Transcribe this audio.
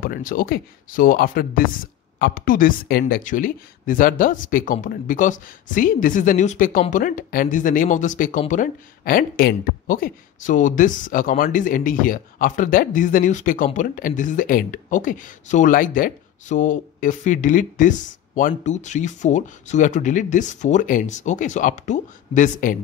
Okay, so after this, up to this end, actually these are the spec component, because see, this is the new spec component and this is the name of the spec component and end. Okay, so this command is ending here. After that, this is the new spec component and this is the end. Okay, so like that. So if we delete this 1 2 3 4, so we have to delete this 4 ends. Okay, so up to this end.